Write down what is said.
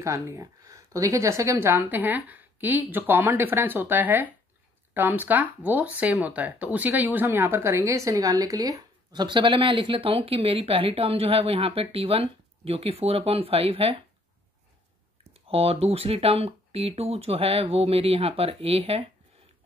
निकालनी है। तो देखिए, जैसे कि हम जानते हैं कि जो कॉमन डिफरेंस होता है टर्म्स का वो सेम होता है, तो उसी का यूज़ हम यहाँ पर करेंगे इसे निकालने के लिए। सबसे पहले मैं लिख लेता हूँ कि मेरी पहली टर्म जो है वो यहाँ पे T1 जो कि 4/5 है, और दूसरी टर्म T2 जो है वो मेरी यहाँ पर a है।